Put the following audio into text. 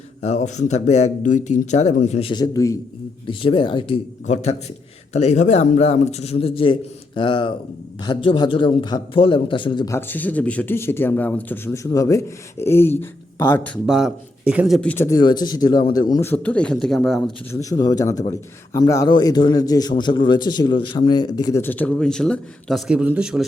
Option থাকবে 1, 2, 3, 4 এবং এখানে শেষে 2 হিসেবে আরেকটি ঘর থাকছে। তাহলে এইভাবে আমরা আমাদের ছোটো সময় যে ভাজ্য, ভাজক এবং ভাগফল এবং তার সঙ্গে যে ভাগশেষের যে বিষয়টি, সেটি আমরা আমাদের ছোটো সময় সুন্দরভাবে এই পাঠ বা এখানে যে পৃষ্ঠাটি রয়েছে সেটি হলো আমাদের 69, এখান থেকে আমরা আমাদের ছোটো ছোটো সুন্দরভাবে জানাতে পারি। আমরা আরও এই ধরনের যে সমস্যাগুলো রয়েছে সেগুলো সামনে দেখিয়ে দেওয়ার চেষ্টা করবো ইনশাল্লাহ। তো আজকে এই পর্যন্ত সকলে।